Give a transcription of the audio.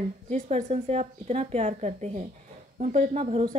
जिस पर्सन से आप इतना प्यार करते हैं, उन पर इतना भरोसा।